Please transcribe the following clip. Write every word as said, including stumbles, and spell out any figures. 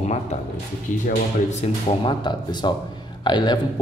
Formatado. Esse aqui já é o aparelho sendo formatado, pessoal. Aí leva um